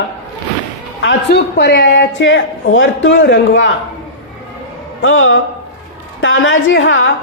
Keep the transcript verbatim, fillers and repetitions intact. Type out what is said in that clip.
अचूक पर्यायाचे वर्तुळ रंगवा. अ, तानाजी हा.